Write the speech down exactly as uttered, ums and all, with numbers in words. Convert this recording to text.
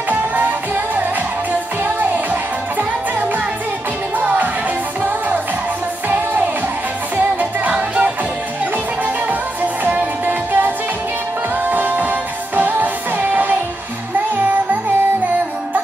Good, good feeling. 따뜻한 give me more. It's smooth, smooth sailing. 스며든 깊이 네 생각에 온 세상을 다 가진 기분. Smooth sailing. 나의 맘에 나는.